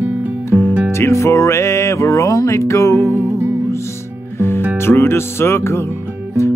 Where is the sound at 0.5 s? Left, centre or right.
Left.